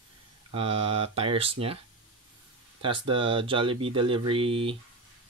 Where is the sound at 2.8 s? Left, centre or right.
Centre.